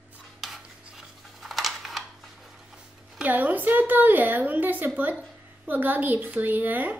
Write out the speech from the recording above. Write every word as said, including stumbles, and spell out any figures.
Iar un sertărer unde se pot băga gipsurile.